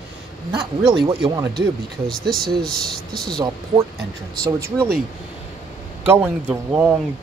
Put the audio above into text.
Not really what you want to do, because this is our port entrance, so it's really going the wrong